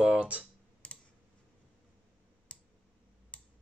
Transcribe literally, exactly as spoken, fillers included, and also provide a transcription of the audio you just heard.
Wort.